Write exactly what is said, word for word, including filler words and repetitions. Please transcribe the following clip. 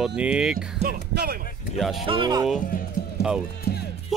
Zawodnik. Jasiu. Out.